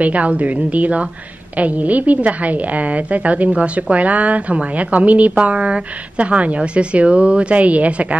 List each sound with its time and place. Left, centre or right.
0.0 s a woman's voice: right